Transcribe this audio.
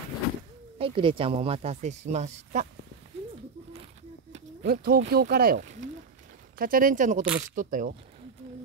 はい、クレちゃんもお待たせしました。うん、東京からよ。チャチャレンちゃんのことも知っとったよ。